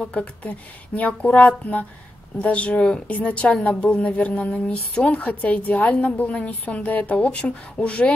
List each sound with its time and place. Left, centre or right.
0.1 s a woman's voice: left